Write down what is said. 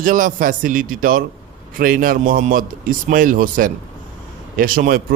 উপজেলা facilitator trainer Mohammad Ismail Hossain. এ সময়।